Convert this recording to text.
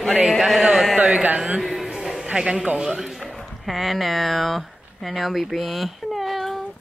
我哋而家喺度對緊睇緊稿啦。Hello，Hello BB。Hello。